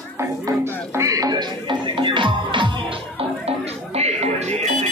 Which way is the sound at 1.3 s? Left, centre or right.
Right.